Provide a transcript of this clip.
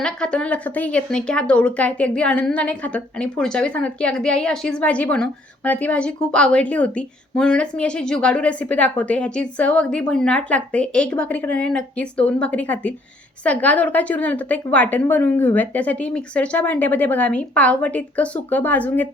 त्यांना खाताना लक्षातही येत नाही की हा दोडका आहे. ते अगदी आनंदाने खातात आणि पुढच्या वेळी सांगतात की अगदी आई अशीच भाजी बनव, मला ती भाजी खूप आवडली होती. म्हणूनच मी अशी जुगाडू रेसिपी दाखवते. ह्याची चव अगदी भन्नाट लागते. एक भाकरी खाणारे नक्कीच दोन भाकरी खातील. सगळा दोडका चिरून झाला तर एक वाटण बनवून घेऊयात. त्यासाठी मिक्सरच्या भांड्यामध्ये बघा मी पाव वाटी इतकं सुकं भाजून घेतलं.